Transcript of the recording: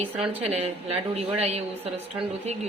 મિશ્રણ છે ને લાડુડી વળાય એવું સરસ ઠંડુ થઈ ગયું.